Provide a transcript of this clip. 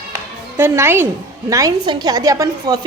तर 9 9 संख्या आधी आपण.